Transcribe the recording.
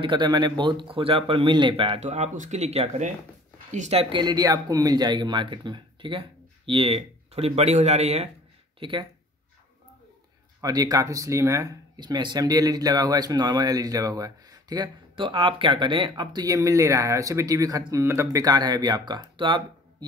दिक्कत है, मैंने बहुत खोजा पर मिल नहीं पाया। तो आप उसके लिए क्या करें, इस टाइप की LED आपको मिल जाएगी मार्केट में, ठीक है। ये थोड़ी बड़ी हो जा रही है, ठीक है, और ये काफ़ी स्लिम है। इसमें SMD LED लगा हुआ है, इसमें नॉर्मल LED लगा हुआ है, ठीक है। तो आप क्या करें, अब तो ये मिल नहीं रहा है, ऐसे भी टीवी मतलब बेकार है अभी आपका, तो आप।